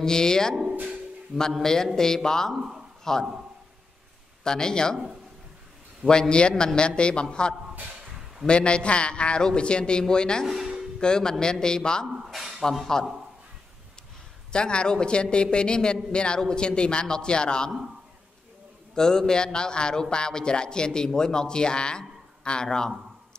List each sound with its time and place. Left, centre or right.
0.0 s speech: centre
1.6 s speech: centre
3.0 s a sound: centre
4.5 s speech: centre
6.0 s a man's voice: left
10.4 s speech: centre
11.0 s a man's voice: centre
14.5 s a man's voice: left
18.9 s a man's voice: centre